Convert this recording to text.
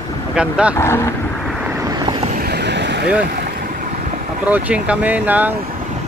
Maganda. Ayun. Approaching kami ng